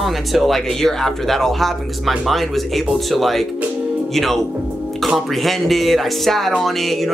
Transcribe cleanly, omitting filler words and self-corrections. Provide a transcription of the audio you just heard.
Until like a year after that all happened, because my mind was able to, like, you know, comprehend it. I sat on it, you know.